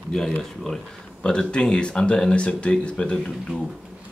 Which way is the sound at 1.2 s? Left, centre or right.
Centre.